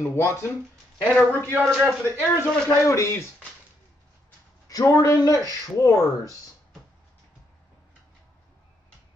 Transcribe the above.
Watson. And a rookie autograph for the Arizona Coyotes, Jordan Szwarz.